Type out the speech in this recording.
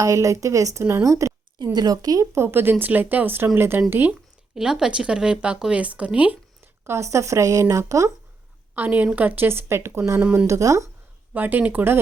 Oil అయితే వేస్తున్నాను. ఇందులోకి పోపు దినుసులు అయితే అవసరం లేదండి. ఇలా పచ్చి కరివేపాకు వేసుకొని కాస్త ఫ్రై అయినాక ఆనియన్ కట్ చేసి పెట్టుకున్నాను ముందుగా, వాటిని కూడా.